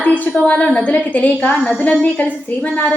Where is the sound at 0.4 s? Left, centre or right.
Left.